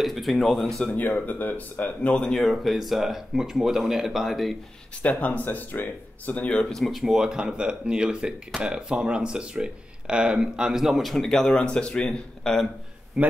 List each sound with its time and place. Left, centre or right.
0.0 s speech: centre
0.9 s speech: left
2.1 s speech: centre
5.2 s speech: left
6.6 s speech: centre
13.2 s speech: centre